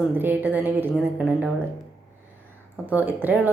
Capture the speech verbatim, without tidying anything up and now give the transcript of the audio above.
സുന്ദരിയായിട്ട് തന്നെ വിരിഞ്ഞ് നിൽക്കണുണ്ട് അവൾ. അപ്പോൾ ഇത്രയേ ഉള്ളൂ.